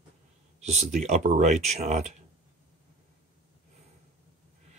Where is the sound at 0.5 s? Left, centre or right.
Right.